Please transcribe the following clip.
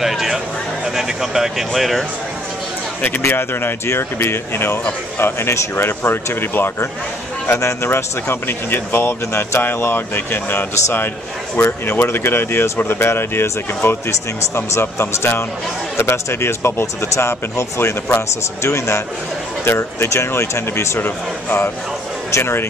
Idea, and then to come back in later. It can be either an idea or it could be, an issue, right? A productivity blocker. And then the rest of the company can get involved in that dialogue. They can decide where, what are the good ideas, what are the bad ideas. They can vote these things thumbs up, thumbs down. The best ideas bubble to the top, and hopefully in the process of doing that, they generally tend to be sort of generating